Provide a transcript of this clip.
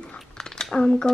Go.